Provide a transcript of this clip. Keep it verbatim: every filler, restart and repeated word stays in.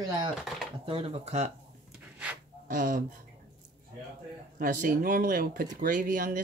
Out a third of a cup of, now see, normally I would put the gravy on this.